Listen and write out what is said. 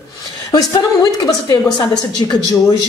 Eu espero muito que você tenha gostado dessa dica de hoje.